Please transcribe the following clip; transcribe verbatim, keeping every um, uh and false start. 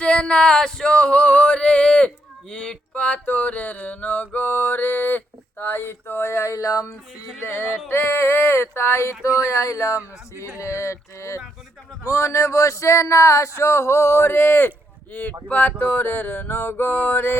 না শহরে, ইট পাথরের নগরে, তাই তো আইলাম সিলেটে, তাই তো আইলাম সিলেটে। মন বসে না শহরে, ইট পাথরের নগরে।